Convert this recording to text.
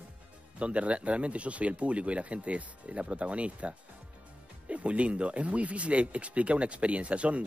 Donde realmente yo soy el público y la gente es la protagonista. Es muy lindo, es muy difícil explicar una experiencia. Son